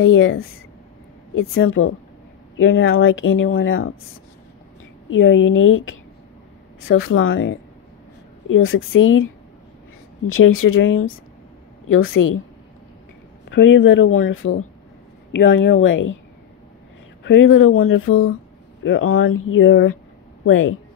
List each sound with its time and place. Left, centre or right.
0.0 s speech: left
5.1 s speech: left
8.5 s speech: left
13.5 s speech: left
17.2 s speech: left